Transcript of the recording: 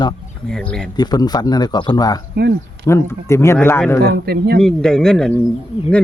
เนาะ แม่นแม่น ที่เพิ่นฝันอะไรก็เพิ่นว่า เงิน เงินเต็มเฮียนเป็นล้านเลย ทองเต็มเฮียน มีได้เงินอันเงิน